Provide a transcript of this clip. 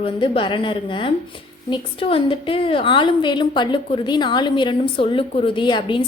வந்து பரணருங்க. நெக்ஸ்ட்டு வந்துட்டு ஆளும் வேலும் பல்லுக்குருதி நாலும் இரண்டும் சொல்லுக்குருதி அப்படின்னு.